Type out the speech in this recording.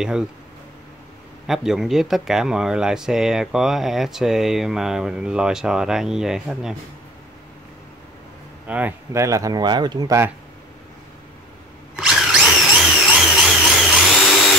Hư. Áp dụng với tất cả mọi loại xe có ESC mà lòi sò ra như vậy hết nha. Rồi, đây là thành quả của chúng ta.